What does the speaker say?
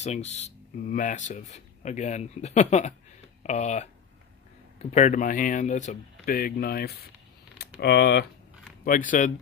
This thing's massive again. Compared to my hand, that's a big knife. Like I said,